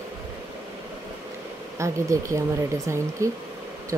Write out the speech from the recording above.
आगे देखिए हमारे डिज़ाइन की।